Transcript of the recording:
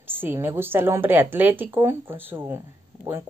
Sí, me gusta el hombre atlético, con su buen